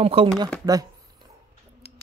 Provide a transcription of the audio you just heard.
Không nhá. Đây.